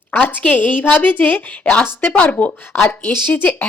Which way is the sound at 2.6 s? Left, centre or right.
Left.